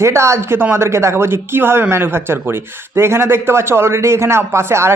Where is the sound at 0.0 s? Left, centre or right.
Right.